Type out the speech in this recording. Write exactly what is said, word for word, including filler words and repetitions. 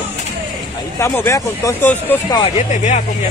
Ahí estamos, vea, con todos estos, estos caballetes, vea, con mi